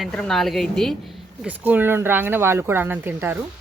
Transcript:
సాయంత్రం 4 అయింది. ఇంక స్కూల్ నుండి రాగానే వాళ్ళు కూడా అన్నం తింటారు.